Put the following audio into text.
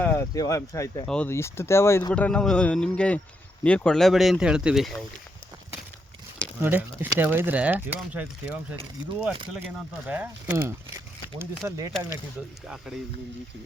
ತೇವಾಂಶ ಐತೆ. ಹೌದು, ಇಷ್ಟು ತೇವ ಇದ್ಬಿಟ್ರೆ ನಾವು ನಿಮಗೆ ನೀರು ಕೊಡಲೇಬೇಡಿ ಅಂತ ಹೇಳ್ತೀವಿ. ನೋಡಿ, ಇಷ್ಟು ತೇವ ಇದ್ರೆ. ತೇವಾಂಶ ಐತೆ, ತೇವಾಂಶ ಐತೆ. ಇದು ಆಕ್ಚುಲಾಗಿ ಏನು ಅಂತಂದ್ರೆ, ಒಂದ್ ದಿವಸ ಲೇಟಾಗಿ ನೆಟ್ಟಿದ್ದು ಆ ಕಡೆ ಇಲ್ಲಿಂದ ಈಚೆಗೆ.